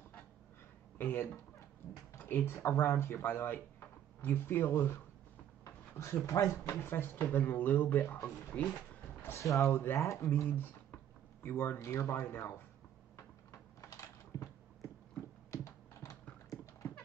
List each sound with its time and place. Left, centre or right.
0.9 s speech: left
5.6 s a sound: left
6.2 s speech: left; by 8.7 s centre
9.2 s speech: left
10.3 s speech: left
11.8 s speech: left
13.1 s a sound: left
15.5 s typing: left
16.5 s horse: left